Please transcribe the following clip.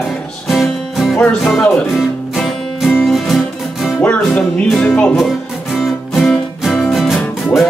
Where's the melody? Where's the musical hook? Where